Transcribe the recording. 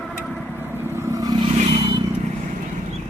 (no speech)